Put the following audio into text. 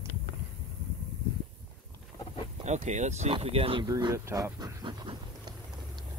Okay, let's see if we got any brood up top.